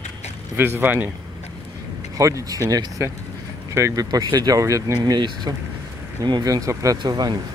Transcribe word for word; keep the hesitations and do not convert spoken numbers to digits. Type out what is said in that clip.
Wyzwanie. Chodzić się nie chce. Człowiek by posiedział w jednym miejscu, nie mówiąc o pracowaniu.